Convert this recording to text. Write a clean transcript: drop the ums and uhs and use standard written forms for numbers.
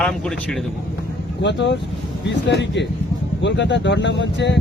আরাম করে ছেড়ে দেবো। গত 20 তারিখে কলকাতা ধর্ণা মঞ্চে।